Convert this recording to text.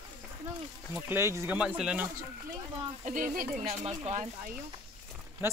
Kanang Maklay, gigama sila na. Clay ba? Dili din na magkuan. Ayo.